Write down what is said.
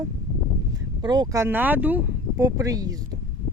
Про Канаду по приїзду.